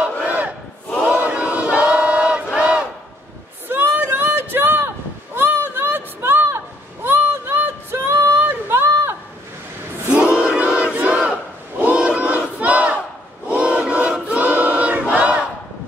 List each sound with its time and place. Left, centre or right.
0.0 s battle cry: centre
3.6 s a sound: right
10.1 s crowd: centre
11.8 s battle cry: centre
13.5 s choir: centre